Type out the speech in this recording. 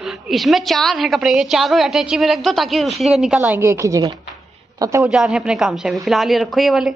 इसमें 4 हैं कपड़े, ये चारों अटैची में रख दो ताकि उसी जगह निकल आएंगे एक ही जगह। तब तक वो जा रहे हैं अपने काम से। अभी फिलहाल ये रखो ये वाले।